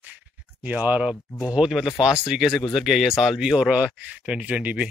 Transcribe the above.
यार बहुत ही मतलब फास्ट तरीके से गुजर गया ये साल भी और 2020 भी।